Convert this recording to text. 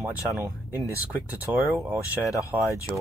My channel. In this quick tutorial, I'll show you how to hide your